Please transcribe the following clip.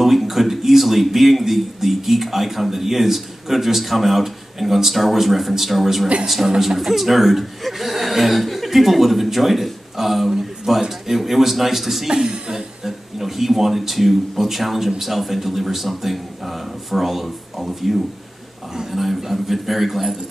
Wheaton could easily, being the geek icon that he is, could have just come out and gone Star Wars reference, Star Wars reference, Star Wars reference, nerd, and people would have enjoyed it. But it was nice to see that you know, he wanted to both challenge himself and deliver something for all of you. And I've been very glad that